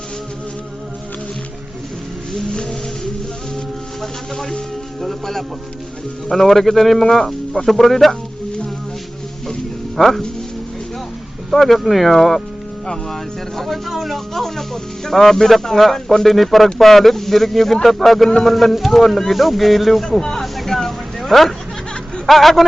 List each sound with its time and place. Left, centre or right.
2.5 s music: left
4.0 s speech: centre
10.0 s speech: centre
11.5 s speech: centre
13.7 s speech: centre
14.3 s speech: centre
20.1 s speech: centre
20.7 s vehicle: centre
21.2 s a sound: centre
22.3 s speech: centre